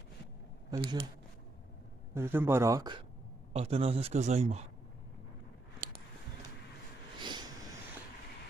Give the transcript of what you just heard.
Takže tady ten barák, a ten nás dneska zajímá.